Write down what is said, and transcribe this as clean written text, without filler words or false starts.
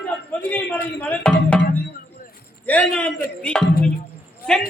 பொதிகை மலையின் வளர்ச்சி ஏனாந்த தீமையும்.